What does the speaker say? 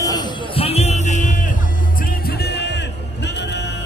강연이 트럼프님 나가라!